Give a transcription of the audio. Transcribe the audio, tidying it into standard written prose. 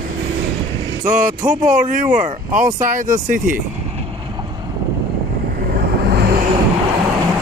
The Tobol River outside the city.